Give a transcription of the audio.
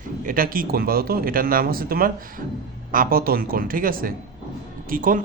এটা কি কোণ বলো তো? এটার নাম হচ্ছে তোমার আপতন কোণ, ঠিক আছে? কি কোণ?